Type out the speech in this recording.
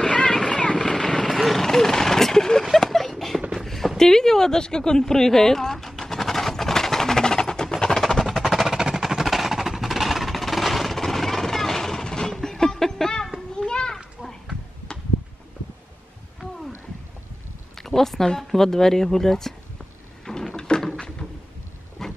Ты видела, Даш, как он прыгает? Ага. Классно во дворе гулять.